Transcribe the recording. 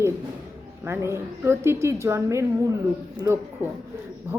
মানে প্রতিটি জন্মের মূল লক্ষ্য।